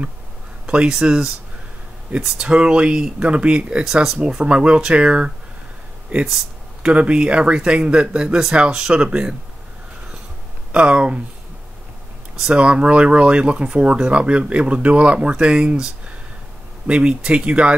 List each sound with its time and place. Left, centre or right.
1.0 s speech: centre
3.8 s speech: centre
4.3 s speech: centre
6.2 s a sound: centre
6.9 s speech: right
10.7 s speech: right
12.5 s speech: centre